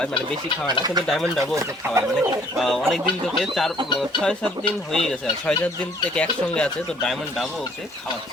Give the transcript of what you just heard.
মানে বেশি খাওয়ায় না, কিন্তু ডায়মন্ড ডাবও ওকে খাওয়ায়। মানে অনেকদিন থেকে 6-7 দিন হয়ে গেছে, 6-7 দিন থেকে একসঙ্গে আছে, তো ডায়মন্ড ডাবও ওকে খাওয়াচ্ছে।